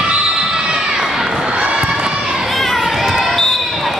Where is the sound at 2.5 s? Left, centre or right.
Centre.